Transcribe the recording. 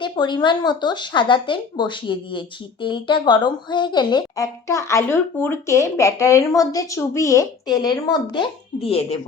পরিমাণ মতো সাদা তেল বসিয়ে দিয়েছি। তেলটা গরম হয়ে গেলে একটা আলুর পুরকে ব্যাটারের মধ্যে চুবিয়ে তেলের মধ্যে দিয়ে দেব।